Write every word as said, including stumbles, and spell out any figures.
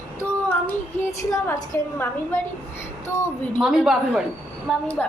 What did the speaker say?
তো আমি গিয়েছিলাম আজকে মামির বাড়ি, তো ভিডিও মামির বাপের বাড়ি। মামি।